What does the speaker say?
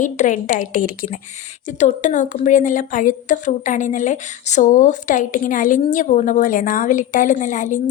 റെഡായിട്ട് ഇരിക്കുന്നത്. ഇത് തൊട്ട് നോക്കുമ്പോഴേ നല്ല പഴുത്ത ഫ്രൂട്ടാണെങ്കിൽ നല്ല സോഫ്റ്റായിട്ട് ഇങ്ങനെ അലിഞ്ഞു പോകുന്ന പോലെ, നാവിലിട്ടാലും നല്ല അലിഞ്ഞ്.